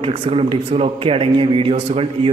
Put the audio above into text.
ട്രിക്സുകളും ടിപ്സുകളും ഒക്കെ അടങ്ങിയ വീഡിയോസുകൾ ഈ